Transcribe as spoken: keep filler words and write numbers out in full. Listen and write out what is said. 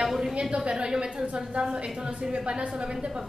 Aburrimiento, qué rollo me están soltando, esto no sirve para nada, solamente para